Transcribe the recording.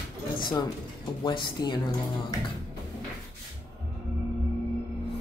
That's a Westy interlock.